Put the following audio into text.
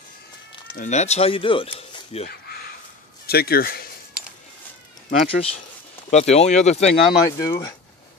And that's how you do it. You take your mattress. But the only other thing I might do